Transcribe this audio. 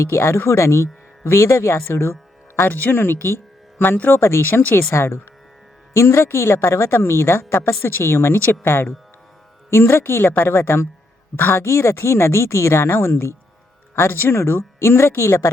అర్హుడని వేదవ్యాసుడు అర్జునునికి మంత్రోపదేశం చేశాడు. ఇంద్రకీల పర్వతం మీద తపస్సు చేయుమని చెప్పాడు. ఇంద్రకీల పర్వతం భాగీరథీ నదీ తీరాన ఉంది. అర్జునుడు ఇంద్రకీల